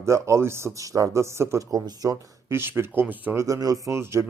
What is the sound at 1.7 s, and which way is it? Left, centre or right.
Speech, right.